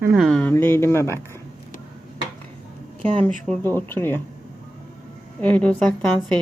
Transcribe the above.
Anam Leylime bak. Gelmiş burada oturuyor. Öyle uzaktan.